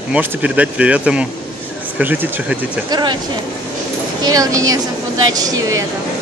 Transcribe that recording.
Можете передать привет ему. Скажите, что хотите. Короче, Кирилл Денисов, удачи тебе там.